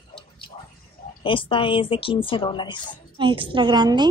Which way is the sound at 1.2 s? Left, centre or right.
Centre.